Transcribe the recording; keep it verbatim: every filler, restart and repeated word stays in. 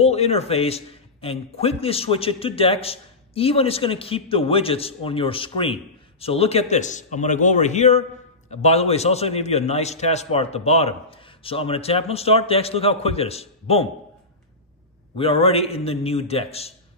Whole interface and quickly switch it to DeX. Even it's gonna keep the widgets on your screen. So look at this. I'm gonna go over here. By the way, it's also gonna give you a nice taskbar at the bottom. So I'm gonna tap on Start DeX. Look how quick that is. Boom. We are already in the new DeX.